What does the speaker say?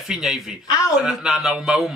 Finya hivi. Na anaumauma.